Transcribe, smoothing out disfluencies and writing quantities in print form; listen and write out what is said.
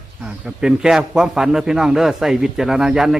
ก็เป็นแค่ความฝันเด้อพี่น้องเด้อใส่วิจารณญาณใน